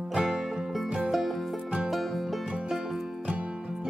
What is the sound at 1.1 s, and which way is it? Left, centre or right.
Music, centre.